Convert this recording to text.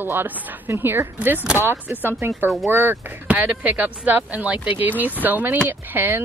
A lot of stuff in here. This box is something for work. I had to pick up stuff and like they gave me so many pens.